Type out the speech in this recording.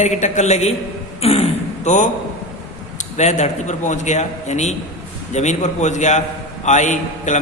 की टक्कर लगी तो वह धरती पर पहुंच गया, यानी जमीन पर पहुंच गया। आई।